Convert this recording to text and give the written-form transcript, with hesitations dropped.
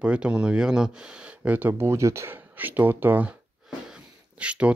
Поэтому, наверное, это будет что-то.